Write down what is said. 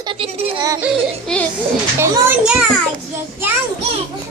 뭐냐, 세상에.